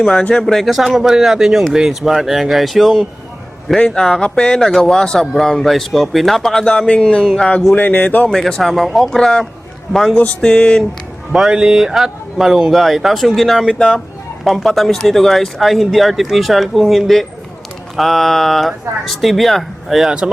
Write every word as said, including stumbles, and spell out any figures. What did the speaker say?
Man, syempre, kasama pa rin natin yung Grain Smart. Ayan guys, yung grain, ah, kape na gawa sa brown rice coffee. Napakadaming ah, gulay na ito. May kasamang okra, mangosteen, barley, at malunggay. Tapos yung ginamit na pampatamis dito guys ay hindi artificial kung hindi ah, stevia. Ayan. Sa